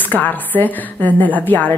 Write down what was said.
Scarse nell'avviare.